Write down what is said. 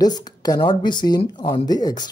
Disc cannot be seen on the X-ray.